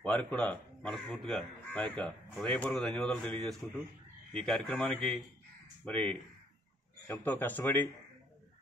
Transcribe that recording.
వారికి కూడా మనస్ఫూర్తిగా నా యొక్క హృదయపూర్వక ధన్యవాదాలు తెలియజేసుకుంటూ ఈ కార్యక్రమానికి మరి ఎంతో కష్టపడి.